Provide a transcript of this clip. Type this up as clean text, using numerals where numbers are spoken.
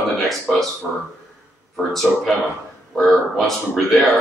On the next bus for Tso Pema, where once we were there,